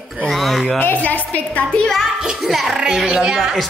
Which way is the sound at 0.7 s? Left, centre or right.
Left.